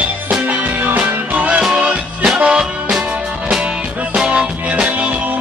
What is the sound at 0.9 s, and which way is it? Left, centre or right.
Music, right.